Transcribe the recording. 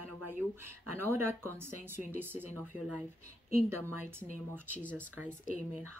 Over you and all that concerns you in this season of your life, in the mighty name of Jesus Christ. Amen.